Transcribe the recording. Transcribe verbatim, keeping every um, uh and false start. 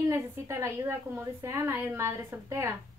Necesita la ayuda, como dice Ana, es madre soltera.